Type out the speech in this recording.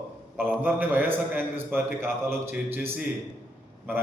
వాళ్ళందరినీ వైఎస్ఆర్ కాంగ్రెస్ పార్టీ ఖాతాలోకి చేర్చేసి మరి.